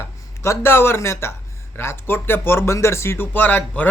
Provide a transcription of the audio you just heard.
કદ્દાવર નેતા. રાજકોટ કે પોરબંદર સીટ ઉપર આજ ભરત.